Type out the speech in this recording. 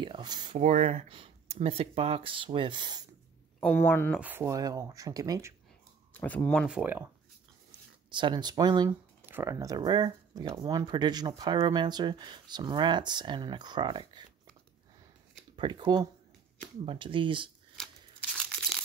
A 4 mythic box with a 1 foil Trinket Mage with 1 foil. Sudden Spoiling for another rare. We got 1 Prodigial Pyromancer, some rats, and a Necrotic. Pretty cool. A bunch of these.